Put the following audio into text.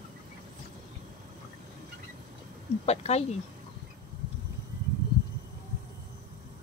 Empat kali.